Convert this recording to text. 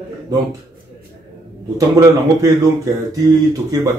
Donc totambola nango mpe, donc ti tokeba.